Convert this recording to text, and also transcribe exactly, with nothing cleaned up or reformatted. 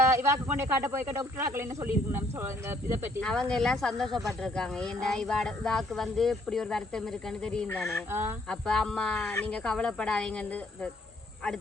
இவாக்கு கொண்டே காட்ட போய்க்க டாக்டராக்கள் என்ன சொல்லியிருக்கணும் இந்த இதை பற்றி? அவங்க எல்லாம் சந்தோஷப்பட்டிருக்காங்க. ஏன்டா இவாட இவாக்கு வந்து இப்படி ஒரு வருத்தம் இருக்குன்னு தெரியும் தானே. அப்ப அம்மா நீங்க கவலைப்படாதீங்கன்னு. அடுத்த.